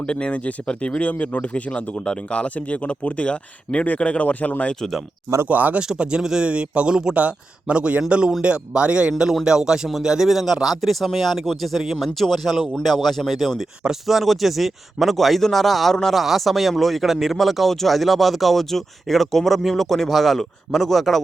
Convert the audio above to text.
ఉంటే నేను చేసే ప్రతి వీడియో మీరు నోటిఫికేషన్లు అందుకుంటారు. ఇంకా ఆలస్యం చేయకుండా పూర్తిగా నేడు ఎక్కడెక్కడ వర్షాలు ఉన్నాయో చూద్దాం. మనకు ఆగస్టు 18వ తేదీ పగులుపూట మనకు భారీగా ఎండలు ఉండే అవకాశం ఉంది. అదేవిధంగా రాత్రి సమయానికి వచ్చేసరికి మంచి వర్షాలు ఉండే అవకాశం అయితే ఉంది. ప్రస్తుతానికి వచ్చేసి మనకు 5:30 6:30 ఆ సమయంలో ఇక్కడ నిర్మల్ కావచ్చు, ఆదిలాబాద్ కావచ్చు, ఇక్కడ కొమరంభీంలో కొన్ని భాగాలు మనకు అక్కడ.